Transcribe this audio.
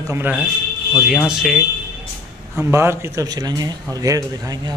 कमरा है और यहाँ से हम बाहर की तरफ चलेंगे और घेर को दिखाएंगे।